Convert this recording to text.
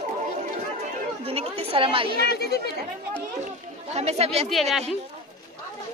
जिन्हें कितनी शर्म आ रही है। हमेशा व्यस्त रहते हैं।